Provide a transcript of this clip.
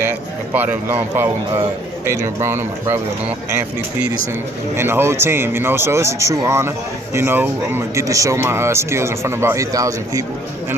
That, a part of Long Part with Adrien Broner, my brother Anthony Peterson, and the whole team, you know. So it's a true honor, you know. I'm gonna get to show my skills in front of about 8,000 people. And